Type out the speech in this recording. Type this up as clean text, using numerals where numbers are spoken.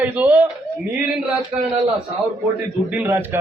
ಇದು ನೀರಿನ ರಾಜಕಾರಣ ಅಲ್ಲ, 1000 ಕೋಟಿ ದುಡ್ಡಿನ ರಾಜಕಾರಣ.